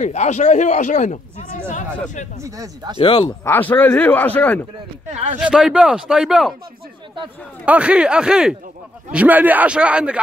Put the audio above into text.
10 لهي و10 هنا. زيد زيد. يلا 10 لهي و10 هنا. شطيبه شطيبه. أخي أخي جمع لي 10 عندك.